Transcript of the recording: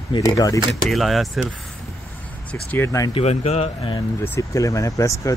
मेरी गाड़ी में तेल आया सिर्फ 68.91 का, एंड रिसिप्ट के लिए मैंने प्रेस कर।